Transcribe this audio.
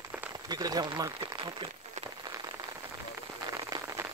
इकडे घ्या.